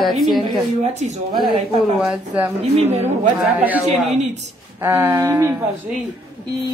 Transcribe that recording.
Imimba iyoyo atizo varara ipapa. Kurwadza. Imimba iri kurwadza apa, kitchen unit. Ah. Imimba zvei.